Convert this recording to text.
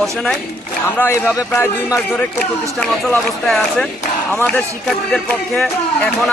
বসে নাই। আমরা এইভাবে প্রায় 2 মাস ধরে প্রতিষ্ঠান অচল অবস্থায় আছে। আমাদের শিক্ষার্থীদের পক্ষে এখন।